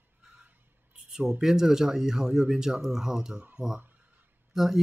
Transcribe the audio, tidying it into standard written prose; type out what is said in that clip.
左边这个叫1号，右边叫2号的话，那一。